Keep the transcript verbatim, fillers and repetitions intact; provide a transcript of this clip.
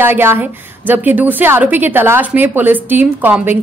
गया है, जबकि दूसरे आरोपी की तलाश में police team combing.